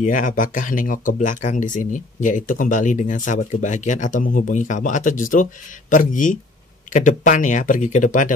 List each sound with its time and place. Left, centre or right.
0.0 s speech: left